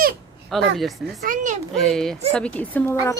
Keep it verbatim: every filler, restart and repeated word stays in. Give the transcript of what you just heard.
Alabilirsiniz. Anne bu Ee, tabii ki isim olarak.